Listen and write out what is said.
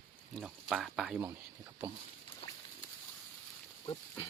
นี่เนาะปลาอยู่หม่องนี้นี่ครับผม ปึ๊บ